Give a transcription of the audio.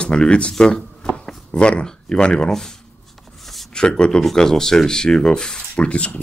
На левицата. Варна, Иван Иванов, човек, който е доказал себе си в политическото